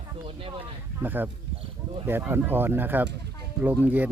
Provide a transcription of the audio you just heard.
นะครับ แดดอ่อนๆนะครับ ลมเย็น